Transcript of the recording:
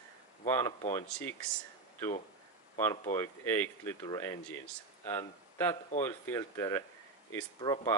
1.6 to 1.8 liter engines, and that oil filter is